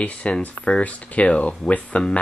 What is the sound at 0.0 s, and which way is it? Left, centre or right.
Speech, left.